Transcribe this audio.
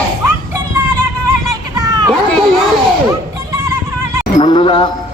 ముందుగా.